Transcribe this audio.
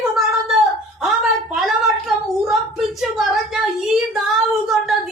ദൈവമാണെന്ന് അവൻ പലവട്ടം ഉറപ്പിച്ചു പറഞ്ഞ ഈ നാവ് കൊണ്ട്.